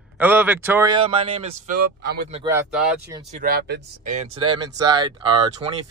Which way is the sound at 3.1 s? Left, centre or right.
Centre.